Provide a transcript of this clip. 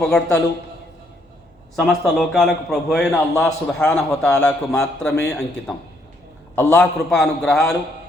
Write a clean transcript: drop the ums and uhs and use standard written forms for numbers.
పొగడ్తలు సమస్త లోకాలకు ప్రభు అయిన అల్లాహ్ సుబ్హానహు వతఆలాకు మాత్రమే అంకితం. అల్లాహ్ కృపానుగ్రహాలు.